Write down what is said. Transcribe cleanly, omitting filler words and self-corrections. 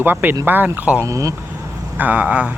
ว่าเป็นบ้านของ